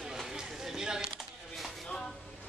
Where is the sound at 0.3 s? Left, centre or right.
Centre.